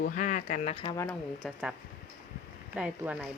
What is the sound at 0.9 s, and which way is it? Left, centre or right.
Speech, centre.